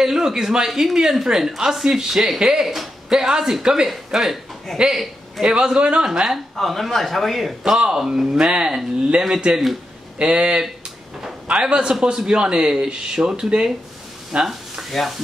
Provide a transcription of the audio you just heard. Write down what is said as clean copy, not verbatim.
Hey, look, it's my Indian friend, Aasif Sheikh. Hey, hey, Aasif, come here, come here. Hey, hey, what's going on, man? Oh, not much. How about you? Oh, man, let me tell you. I was supposed to be on a show today, huh? Yeah.